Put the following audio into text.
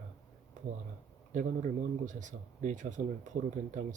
보아라, 내가 너를 먼 곳에서 네 자손을 포로된 땅에서.